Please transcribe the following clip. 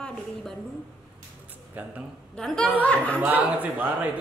Dari Bandung. Ganteng. Ganteng lah. Ganteng banget sih, parah itu.